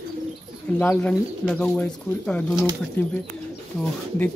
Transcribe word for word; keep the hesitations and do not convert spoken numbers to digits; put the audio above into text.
लाल रंग लगा हुआ है इसको दोनों पट्टी पे। तो देख।